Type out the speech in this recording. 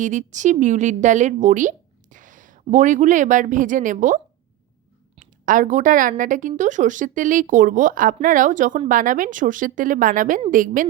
দিয়ে দিচ্ছি বিউলির ডালের বড়ি। বড়িগুলো এবার ভেজে নেব। আর গোটা রান্নাটা কিন্তু সর্ষের তেলেই করব। আপনারাও যখন বানাবেন সর্ষের তেলে বানাবেন, দেখবেন।